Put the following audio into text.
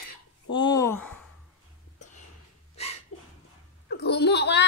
Ô. Kuv muag ua.